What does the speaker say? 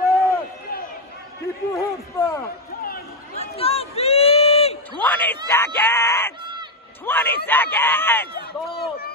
Keep your hips back. Let's go, B! 20 seconds! 20 seconds! Ball.